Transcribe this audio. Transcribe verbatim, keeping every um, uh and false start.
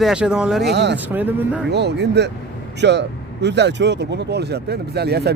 Yashaydiganlarga hidi chiqmaydi bundan? Yo'q, endi o'sha o'zlari cho'y qilib o'rnatib olishadi, endi biz hali yasab.